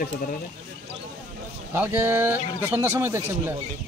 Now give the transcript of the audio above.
কালকে সন্ধ্যার সময় দেখছে বলে।